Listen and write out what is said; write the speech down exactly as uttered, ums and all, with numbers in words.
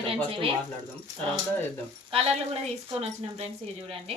First మాట్లాడదాం, తర్వాత వేద్దాం. కలర్లు కూడా తీసుకొని వచ్చినాం ఫ్రెండ్స్, ఇవి చూడండి.